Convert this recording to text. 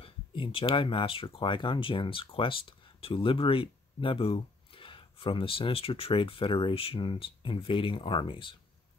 In Jedi Master Qui-Gon Jinn's quest to liberate Naboo from the sinister Trade Federation's invading armies.